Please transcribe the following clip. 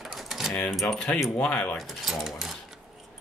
And I'll tell you why I like the small ones.